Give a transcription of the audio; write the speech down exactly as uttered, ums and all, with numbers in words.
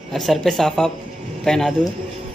अब सर पे साफा पहना दूँ।